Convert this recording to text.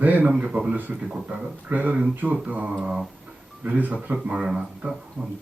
ಅದೇ ನಮಗೆ ಪಬ್ಲಿಸಿಟಿ ಕೊಟ್ಟಾಗ ಟ್ರೈಲರ್ ಒಂಚೂರು ರಿಲೀಸ್ ಹತ್ರಕ್ಕೆ ಮಾಡೋಣ ಅಂತ ಒಂದು.